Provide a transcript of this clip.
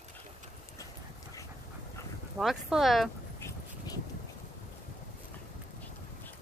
Walk slow.